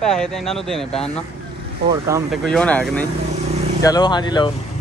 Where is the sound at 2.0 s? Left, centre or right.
Centre.